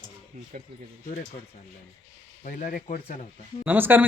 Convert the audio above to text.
तो रेकॉर्ड चालला, पहिला रेकॉर्डचा नव्हता. नमस्कार.